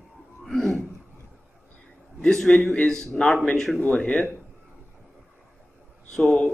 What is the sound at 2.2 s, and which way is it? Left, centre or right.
A man's voice, centre.